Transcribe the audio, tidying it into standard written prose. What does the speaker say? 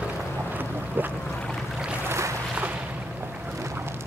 (no speech)